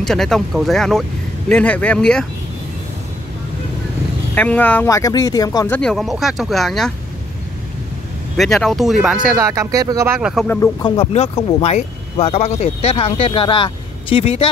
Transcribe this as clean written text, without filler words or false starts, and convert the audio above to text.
Trần Thái Tông, Cầu Giấy, Hà Nội. Liên hệ với em Nghĩa. Em ngoài Camry thì em còn rất nhiều các mẫu khác trong cửa hàng nhá. Việt Nhật Auto thì bán xe ra cam kết với các bác là không đâm đụng, không ngập nước, không bổ máy. Và các bác có thể test hãng, test gara. Chi phí test.